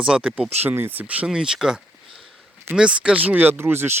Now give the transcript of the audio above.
Казати по пшениці. Пшеничка. Не скажу я, друзі, що